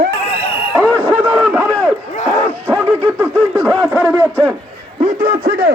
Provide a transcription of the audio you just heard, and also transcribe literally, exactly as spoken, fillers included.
অসাধারণ ভাবে একসঙ্গে কিন্তু তিনটি ঘোড়া ছেড়ে দিয়েছেন। দ্বিতীয় সিটে।